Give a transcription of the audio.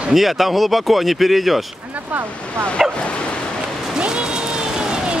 Нет, там глубоко, не перейдешь. А на палку, палку. Не-не-не-не-не.